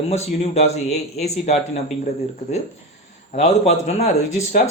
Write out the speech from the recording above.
msuniv.ac.in அப்படிங்கிறது இருக்குது. அதாவது பார்த்துட்டோம்னா ரிஜிஸ்ட்ரார்.